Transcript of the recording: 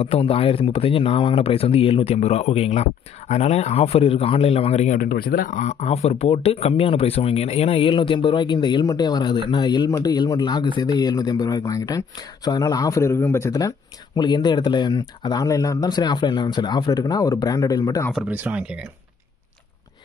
மொத்தம் வந்து 1035. நான் வாங்கின ப்ரைஸ் வந்து 750 ரூபா. ஓகேங்களா? அதனால் ஆஃபர் இருக்குது. ஆன்லைனில் வாங்குறீங்க அப்படின்ற பட்சத்தில் ஆஃபர் போட்டு கம்மியான ப்ரைஸ் வாங்கிங்க. ஏன்னா 750 ரூபாய்க்கு இந்த ஹெல்மெட்டே வராது. நான் ஹெல்மெட்டு லாக்கு சேர்த்து 750 ரூபாய்க்கு வாங்கிட்டேன். ஸோ அதனால் ஆஃபர் இருக்கும் பட்சத்தில் உங்களுக்கு எந்த இடத்துல அது ஆன்லைனில் இருந்தாலும் சரி ஆஃப்லைனில் இருந்தாலும் சரி ஆஃபர் இருக்குன்னா ஒரு branded helmet offer ப்ரைஸில் வாங்கிக்கோங்க.